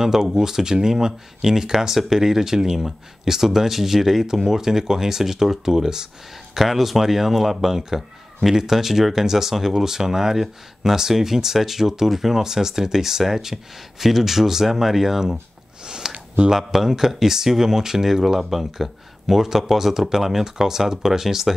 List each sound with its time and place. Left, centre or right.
0.0 s speech: centre
16.0 s a sound: centre
16.4 s speech: centre